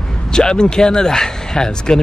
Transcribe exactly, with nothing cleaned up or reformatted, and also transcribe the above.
Job in Canada. It's gonna